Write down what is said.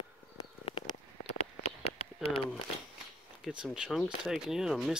Get some chunks taken out. I'm missing.